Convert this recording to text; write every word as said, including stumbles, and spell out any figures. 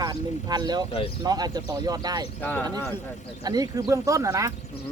านหนึ่งพันแล้ว ใช่ น้องอาจจะต่อยอดได้ อันนี้คือ ใช่ใช่ใช่ อันนี้คือเบื้องต้นนะนะ อืม